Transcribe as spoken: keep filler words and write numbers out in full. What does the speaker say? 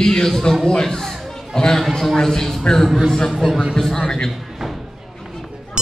He is the voice of Out of Control Wrestling, Perry Bruce, Corporate Chris Honnigan.